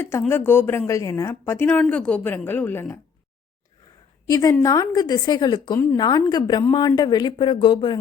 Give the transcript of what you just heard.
தங்க கோபுரங்கள் என 14 கோபுரங்கள் உள்ளன. இதன் 4 திசைகளுக்கும் 4 பிரம்மாண்ட வெளிப்புற கோபுரங்கள்.